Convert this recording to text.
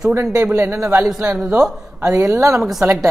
Student table என்னென்ன வேல்யூஸ்லாம் இருந்ததோ அது எல்லாம் நமக்கு செலக்ட்.